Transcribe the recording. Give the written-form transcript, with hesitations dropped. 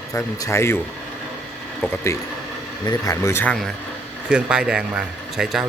ท่านใช้อยู่ ปกติ ไม่ได้ผ่านมือช่างนะ เครื่องป้ายแดงมาใช้เจ้า